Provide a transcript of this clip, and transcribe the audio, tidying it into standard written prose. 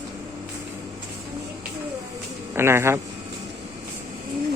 อันไหนครับ